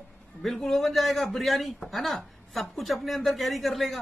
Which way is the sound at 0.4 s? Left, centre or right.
Centre.